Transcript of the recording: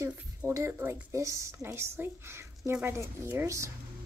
To fold it like this nicely nearby the ears.